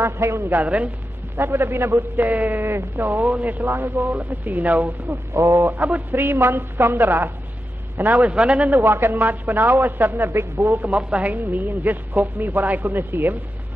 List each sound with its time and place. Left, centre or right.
0.0 s speech: right
0.5 s speech: right
1.3 s a man's voice: right
3.5 s speech: right
5.3 s speech: right
5.7 s speech: right
6.1 s a man's voice: right; by 8.6 s centre
8.8 s a man's voice: right
10.3 s speech: right
10.8 s a man's voice: right